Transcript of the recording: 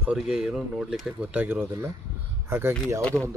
ಅವರಿಗೆ ಏನೂ ನೋಡಲಿಕ್ಕೆ ಗೊತ್ತಾಗಿರೋದಿಲ್ಲ. ಹಾಗಾಗಿ ಯಾವುದೋ ಒಂದು.